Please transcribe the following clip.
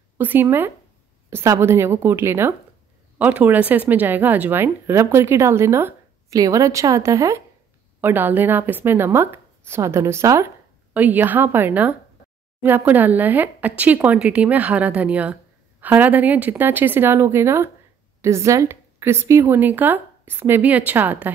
उसी में साबुत धनिया को कूट लेना और थोड़ा सा इसमें जाएगा अजवाइन, रब करके डाल देना, फ्लेवर अच्छा आता है। और डाल देना आप इसमें नमक स्वाद अनुसार। और यहाँ पर ना आपको डालना है अच्छी क्वांटिटी में हरा धनिया। हरा धनिया जितना अच्छे से डालोगे ना, रिजल्ट क्रिस्पी होने का इसमें भी अच्छा आता है।